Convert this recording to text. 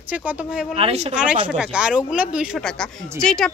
কত ভাই বললেন? 250 টাকা। আর ওগুলো 200 টাকা। যেটা।